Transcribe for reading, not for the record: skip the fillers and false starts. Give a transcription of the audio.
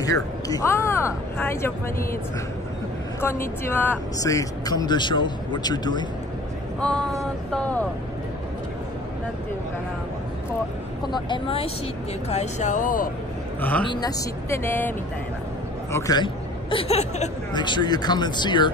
Here. ああ、Hi Japanese. こんにちは。 Say, come to show what you're doing. なんていうかな、この MIC っていう会社をみんな知ってねみたいな。 Okay. Make sure you come and see her.